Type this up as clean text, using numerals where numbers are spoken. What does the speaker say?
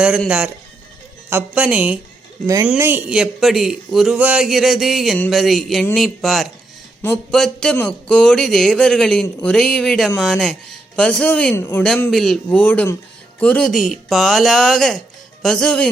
தொடர்ந்தார். அப்பனே, வெண்ணெய் எப்படி உருவாகிறது என்பதை எண்ணிப்பார். 30 முக்கோடி தேவர்களின் உறைவிடமான பசுவின் உடம்பில் ஓடும் குருதி பாலாக பசுவின்.